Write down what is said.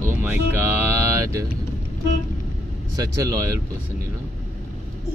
Oh my God. Such a loyal person.